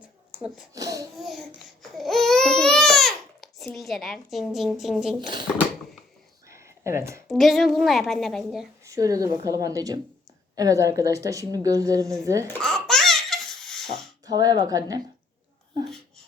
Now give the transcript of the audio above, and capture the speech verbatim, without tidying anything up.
Mıt. Sivilceler. Cing cing cing cing. Evet. Gözümü bununla yap anne bence. Şöyle dur bakalım anneciğim. Evet arkadaşlar, şimdi gözlerimizi Ha, tavaya bak annem. Hah.